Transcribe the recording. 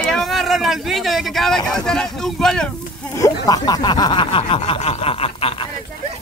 Llevan a Ronaldinho de que cada vez que va a hacer un gol.